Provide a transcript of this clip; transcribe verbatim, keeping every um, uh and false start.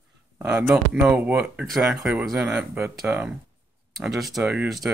I don't know what exactly was in it, but um, I just uh, used it.